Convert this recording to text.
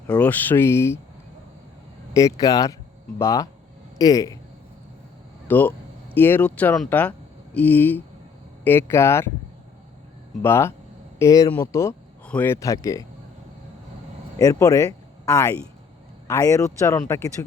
রস্বই, একার বা এ। তো এর উচ্চারণটা ই, একার বা এর মতো হয়ে থাকে। এরপরে আই, আয়ের উচ্চারণটা কিছু।